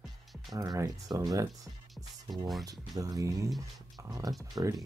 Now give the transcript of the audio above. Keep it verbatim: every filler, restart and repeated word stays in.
All right, so let's swatch these. Oh, that's pretty.